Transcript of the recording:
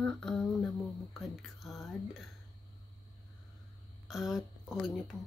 Ang namumukadkad. At huwag niyo pong